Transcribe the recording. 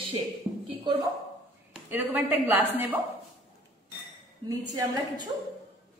Shape. কি করব, এরকম একটা গ্লাস নেব, নিচে আমরা কিছু